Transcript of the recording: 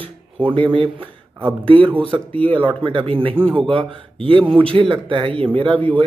होने में अब देर हो सकती है, अलॉटमेंट अभी नहीं होगा, ये मुझे लगता है, ये मेरा व्यू है।